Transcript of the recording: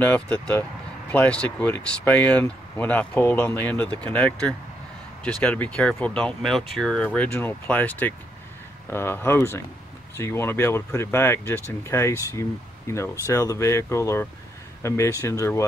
Enough that the plastic would expand when I pulled on the end of the connector. Just got to be careful, don't melt your original plastic hosing. So you want to be able to put it back just in case you sell the vehicle or emissions.